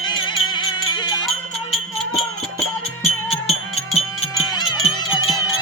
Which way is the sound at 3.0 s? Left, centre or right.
Left.